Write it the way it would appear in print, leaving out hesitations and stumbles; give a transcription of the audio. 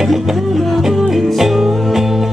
You have my heart and soul.